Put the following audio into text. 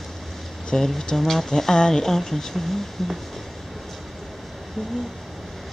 Förutom att det är i Örnsköldsvik.